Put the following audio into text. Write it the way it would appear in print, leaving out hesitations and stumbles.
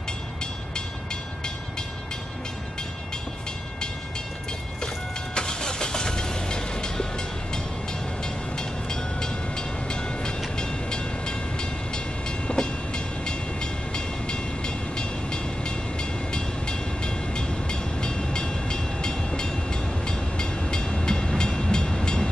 (no speech)